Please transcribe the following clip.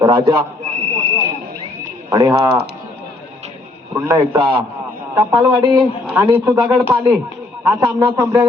राजा आणि हा पुन्हा एकदा टपालवाडी आणि सुधागड पाली हा सामना संपल्या.